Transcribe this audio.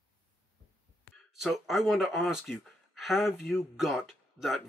So I want to ask you, have you got that